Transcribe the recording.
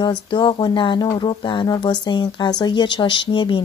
داغ و نعنا و رب انار واسه این غذا یه چاشنی.